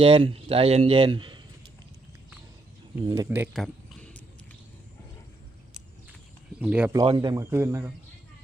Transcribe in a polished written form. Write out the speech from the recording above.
เย็นใจเย็นเย็น เด็กๆครับ เรียบร้อยตั้งแต่เมื่อคืนนะครับ